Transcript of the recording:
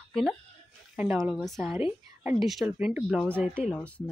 ఓకేనా? And all over sari and digital print blouse అయితే ఇలా వస్తుంది.